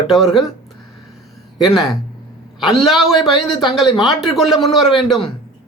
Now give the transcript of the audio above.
பட்டவர்கள் என்ன, அல்லாஹ்வை பயந்து தங்களை மாற்றிக்கொள்ள முன்வர வேண்டும்.